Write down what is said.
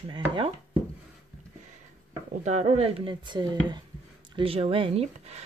معايا. وضروري البنات الجوانب.